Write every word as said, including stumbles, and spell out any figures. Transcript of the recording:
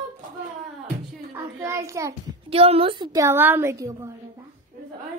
Hoppa. Şimdi Arkadaşlar, videomuz devam ediyor bu arada.